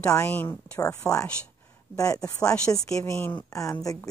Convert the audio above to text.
Dying to our flesh. But the flesh is giving the